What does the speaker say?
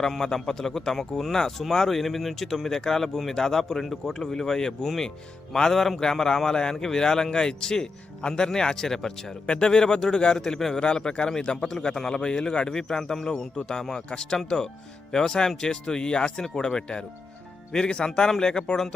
రమ్మ దంపతులకు తమకు ఉన్న సుమారు 8 నుంచి 9 ఎకరాల భూమి, దాదాపు 2 కోట్ల విలువయ్యే భూమి మాధవరం గ్రామ రామాలయానికి విరాళంగా ఇచ్చి అందరినీ ఆశ్చర్యపరిచారు. పెద్ద వీరభద్రుడు గారు తెలిపిన వివరాల ప్రకారం ఈ దంపతులు గత 40 ఏళ్లుగా అడవి ప్రాంతంలో ఉంటూ తమ కష్టంతో వ్యవసాయం చేస్తూ ఈ ఆస్తిని కూడబెట్టారు. వీరికి సంతానం లేకపోవడంతో